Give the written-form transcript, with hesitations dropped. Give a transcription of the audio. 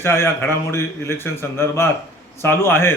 या घडामोडी इलेक्शन संदर्भात चालू आहेत.